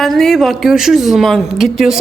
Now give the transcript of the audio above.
Kendine iyi bak. Görüşürüz o zaman. Git diyorsan.